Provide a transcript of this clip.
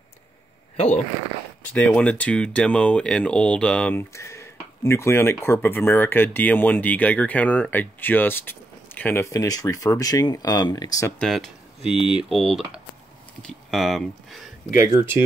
Hello. Today I wanted to demo an old Nucleonic Corp of America DM1D Geiger counter. I just kind of finished refurbishing, except that the old Geiger